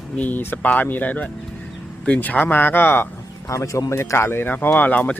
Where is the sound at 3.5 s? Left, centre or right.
Left.